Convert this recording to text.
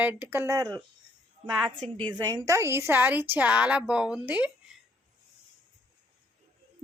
Red colour matching డిజైన్తో ఈ శారీ చాలా బాగుంది.